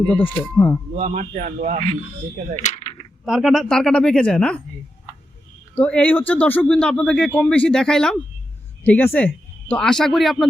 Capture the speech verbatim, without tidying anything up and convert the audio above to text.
যথেষ্ট। হ্যাঁ, লোহা মারতে আর লোহা দেখে যায়, তার কাটা তার কাটা বেঁকে যায় না। তো এই হচ্ছে দর্শক বিন্দু, আপনাদেরকে কম বেশি দেখাইলাম, ঠিক আছে। তো আশা করি আপনাদের।